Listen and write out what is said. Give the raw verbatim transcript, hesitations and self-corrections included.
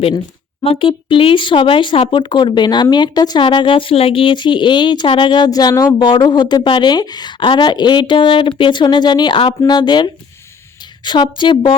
আমাকে প্লিজ সবাই সাপোর্ট করবেন। আমি একটা চারা গাছ লাগিয়েছি, এই চারা গাছ যেন বড় হতে পারে, আর এটার পেছনে জানি আপনাদের সবচেয়ে বড়।